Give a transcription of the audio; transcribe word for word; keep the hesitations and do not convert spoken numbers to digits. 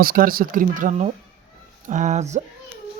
नमस्कार शेतकरी मित्रांनो, आज.